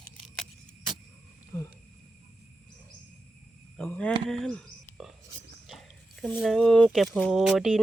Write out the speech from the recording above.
งาม กำลังจะโผล่ดิน